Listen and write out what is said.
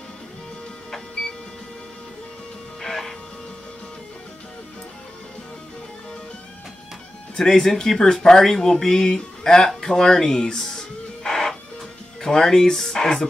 Today's Innkeeper's Party will be at Killarney's. Killarney's is the